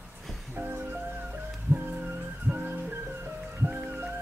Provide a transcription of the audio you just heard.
(no speech)